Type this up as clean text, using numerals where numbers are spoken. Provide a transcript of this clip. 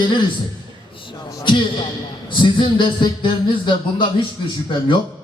Gelir isek ki sizin desteklerinizle bundan hiçbir şüphem yok.